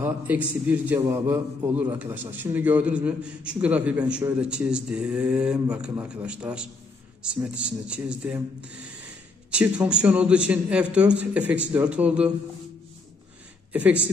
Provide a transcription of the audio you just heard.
Eksi 1 cevabı olur arkadaşlar. Şimdi gördünüz mü? Şu grafiği ben şöyle çizdim. Bakın arkadaşlar. Simetrisini çizdim. Çift fonksiyon olduğu için f4 f-4 oldu. F-